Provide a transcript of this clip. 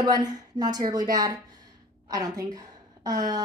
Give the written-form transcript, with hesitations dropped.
One, not terribly bad, I don't think.